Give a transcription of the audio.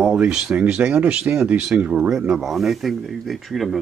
All these things. They understand these things were written about, and they think they treat them